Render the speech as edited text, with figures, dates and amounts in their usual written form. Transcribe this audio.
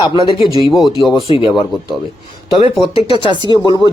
আপনাদেরকে জৈব অতি অবশ্যই ব্যবহার করতে হবে। তবে প্রত্যেকটা চাষিকে বলবো,